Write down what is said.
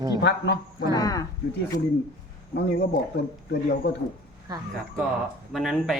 ที่พักเนาะวันนั้นอยู่ที่สุรินทร์น้องนิวก็บอกตัวเดียวก็ถูก ค่ะ ครับก็วันนั้นไป